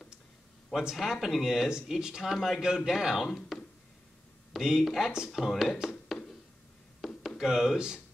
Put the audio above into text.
What's happening is each time I go down, the exponent goes